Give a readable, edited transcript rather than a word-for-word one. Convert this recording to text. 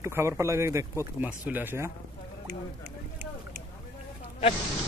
একটু খাবার ফেলাইলে দেখ কত মাছ চলে আসে। হ্যাঁ।